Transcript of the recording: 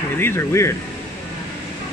Okay, these are weird.